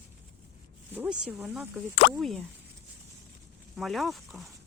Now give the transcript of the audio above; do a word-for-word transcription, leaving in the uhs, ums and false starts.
Досі вона квітує. Малявка.